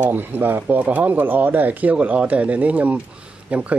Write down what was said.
មបាទពណ៌ក្រហមក៏ល្អដែរខៀវក៏ល្អដែរនេះខ្ញុំឃើញ។